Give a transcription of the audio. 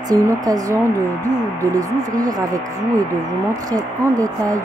C'est une occasion de les ouvrir avec vous et de vous montrer en détail.